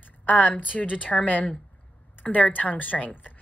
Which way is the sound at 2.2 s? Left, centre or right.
Left.